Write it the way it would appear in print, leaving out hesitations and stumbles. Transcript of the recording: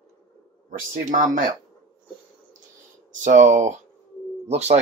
Receive my mail. So, looks like